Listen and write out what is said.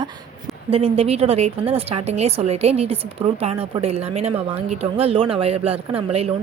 தென் இந்த வீட்டோட ரேட் வந்து நான் ஸ்டார்டிங்லேயே சொல்லிட்டேன். DTCP approval, plan approval எல்லாமே நம்ம வாங்கிட்டோங்க. லோன் அவைலபிளாக இருக்குது, நம்மளே லோன்.